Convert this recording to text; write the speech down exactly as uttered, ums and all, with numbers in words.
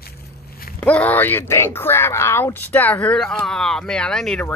Oh, you think crap. Ouch, that hurt. Oh, man, I need to